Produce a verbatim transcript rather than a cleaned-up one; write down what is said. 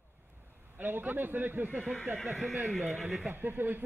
Alors on commence avec le soixante-quatre, la femelle, elle est par Cocorico.